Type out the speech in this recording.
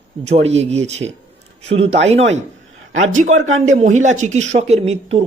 জড়িয়ে গিয়েছে। শুধু তাই নয়, আরজিকর কাণ্ডে মহিলা চিকিৎসকের মৃত্যুর